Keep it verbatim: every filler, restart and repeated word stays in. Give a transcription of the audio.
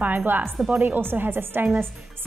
Glass. The body also has a stainless